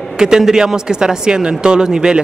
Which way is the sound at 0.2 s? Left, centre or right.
Centre.